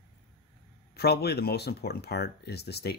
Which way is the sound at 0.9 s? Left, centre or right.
Left.